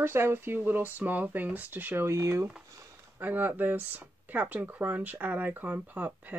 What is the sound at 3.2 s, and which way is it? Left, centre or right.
Speech, right.